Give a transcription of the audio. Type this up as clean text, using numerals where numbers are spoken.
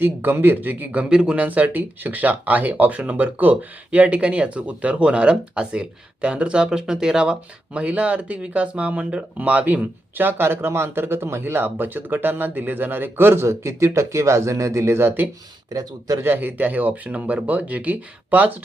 गंभीर, जे की गंभीर गुन्ह्यांसाठी शिक्षा आहे. ऑप्शन नंबर क या ठिकाणी याचं उत्तर होणार असेल. त्यानंतरचा प्रश्न 13वा, महिला आर्थिक विकास महामंडळ माविमच्या कार्यक्रमाअंतर्गत महिला बचत गटांना दिले जाणारे कर्ज किती टक्के व्याजाने दिले जाते? तर याचं उत्तर जे आहे ते आहे ऑप्शन नंबर ब, जे की 5.